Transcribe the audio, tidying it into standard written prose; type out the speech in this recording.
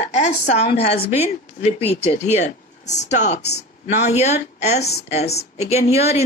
S sound has been repeated here. Stocks. Now here S, S. Again here in